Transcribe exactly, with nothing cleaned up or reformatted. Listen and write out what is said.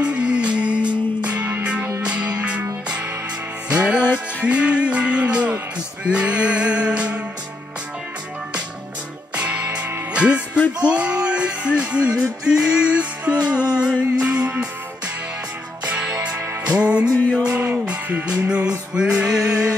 Me, sad-eyed children of despair, whispered voices in the distance, call me on to who knows where.